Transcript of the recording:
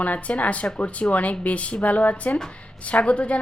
আছেন? আশা করছি অনেক বেশি ভালো আছেন। স্বাগত।